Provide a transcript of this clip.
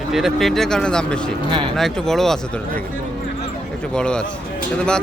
এটা প্রিন্টের কারণে দাম বেশি। হ্যাঁ। না একটু বড় আছে তোর থেকে, একটু বড় আছে কিন্তু।